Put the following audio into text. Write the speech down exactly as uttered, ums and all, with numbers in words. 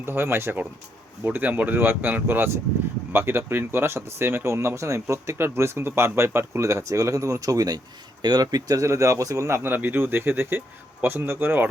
হবে মাইশা কটন। বডিতে embroidery work panel করা আছে, বাকিটা প্রিন্ট করা, সাথে সেম একটা ওড়না পাচ্ছেন। আমি প্রত্যেকটা ড্রেস কিন্তু part by part খুলে দেখাচ্ছি, এগুলো কিন্তু কোনো ছবি নাই, এগুলো পিকচার ছিল দেওয়া পসিবল না। আপনারা ভিডিও দেখে দেখে পছন্দ করে অর্ডার।